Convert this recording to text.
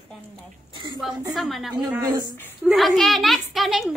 Wow, sama na. Okay, next kaning.